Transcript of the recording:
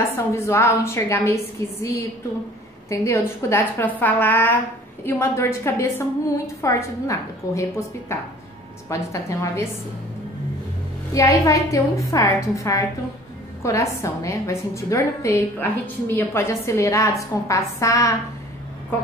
Visual, enxergar meio esquisito, entendeu? Dificuldade para falar e uma dor de cabeça muito forte do nada, correr pro hospital. Você pode estar tendo um AVC. E aí vai ter um infarto, infarto coração, né? Vai sentir dor no peito, a arritmia pode acelerar, descompassar.